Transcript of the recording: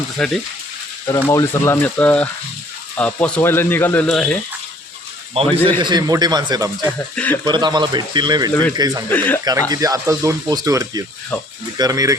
आमच्यासाठी. तर माऊली सरला आम्ही आता पोचवायला निघालेलो आहे. माऊली सर कसे मोठे माणसं आहेत आमचे, ते परत आम्हाला भेटतील नाही भेटतील काही सांगत नाही, कारण की ते आताच दोन पोस्टवरती आहेत, म्हणजे कर.